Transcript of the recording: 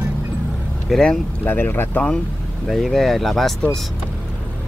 Miren, la del ratón, de ahí de Abastos.